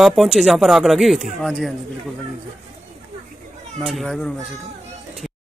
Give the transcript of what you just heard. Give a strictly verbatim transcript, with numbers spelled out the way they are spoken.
आप पहुंचे जहाँ पर आग लगी हुई थी? हाँ जी, हाँ जी, बिल्कुल लगी सर। मैं ड्राइवर हूँ वैसे तो।